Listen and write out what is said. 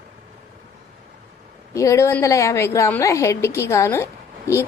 750 గ్రాముల హెడ్కి గాను ఈ.